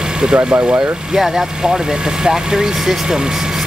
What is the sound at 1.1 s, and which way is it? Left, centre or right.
Speech, centre.